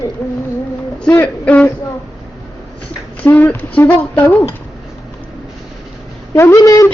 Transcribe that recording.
즐겁다고? 여기는.